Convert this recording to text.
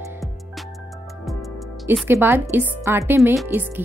इसके बाद इस आटे में इस घी